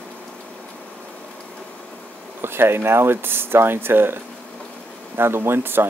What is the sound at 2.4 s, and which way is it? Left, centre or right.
Speech, right.